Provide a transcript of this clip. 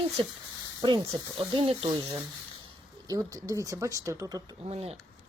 Принцип один і той же. І от дивіться, бачите, тут от у мене.